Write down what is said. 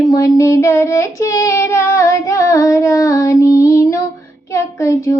મને ડર છે રાધા રાનીનો, ક્યાંક.